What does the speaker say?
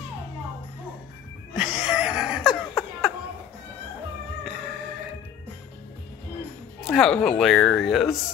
How hilarious.